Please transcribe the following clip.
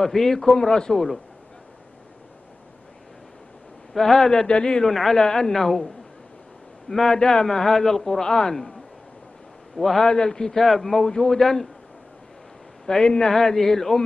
وفيكم رسوله. فهذا دليل على أنه ما دام هذا القرآن وهذا الكتاب موجودا فإن هذه الأمة.